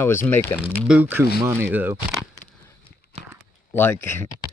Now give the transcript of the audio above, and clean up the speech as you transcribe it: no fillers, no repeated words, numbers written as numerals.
I was making buku money though. Like,